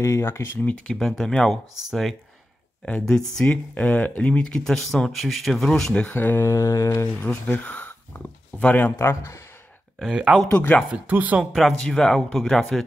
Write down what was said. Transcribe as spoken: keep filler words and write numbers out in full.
Jakieś limitki będę miał z tej edycji. E, limitki też są oczywiście w różnych, e, w różnych wariantach. E, autografy. Tu są prawdziwe autografy.